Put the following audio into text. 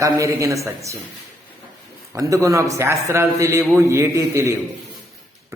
జగమెరిగిన సత్యం. అందుకు నాకు శాస్త్రాలు తెలియవు, ఏటీ తెలియవు.